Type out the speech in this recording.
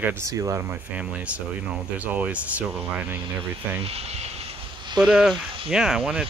Got to see a lot of my family, so, you know, there's always a silver lining and everything. But yeah, I wanted